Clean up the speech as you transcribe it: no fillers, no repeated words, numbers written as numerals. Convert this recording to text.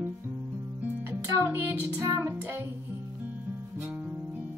I don't need your time of day.